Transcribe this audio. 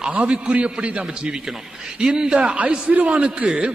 ஆவிக்குரியபடி நாம ஜீவிக்கணும். இந்த ஐஸ்வர்யவானுக்கு